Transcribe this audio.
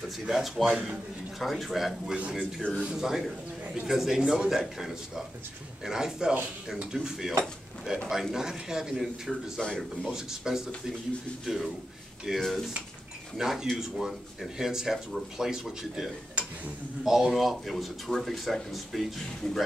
But see, that's why you contract with an interior designer, because they know that kind of stuff. And I felt and do feel that by not having an interior designer, the most expensive thing you could do is not use one and hence have to replace what you did. All in all, it was a terrific second speech. Congratulations.